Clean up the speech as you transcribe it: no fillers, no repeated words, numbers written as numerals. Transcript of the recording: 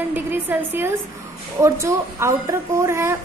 Degree Celsius और जो outer core है।